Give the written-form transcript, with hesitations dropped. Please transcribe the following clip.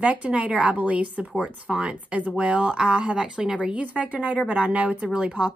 Vectornator, I believe, supports fonts as well. I have actually never used Vectornator, but I know it's a really